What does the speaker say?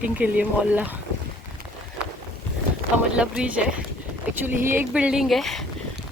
केली आहे मॉलला. हा मधला ब्रिज आहे. ॲक्च्युली ही एक बिल्डिंग आहे.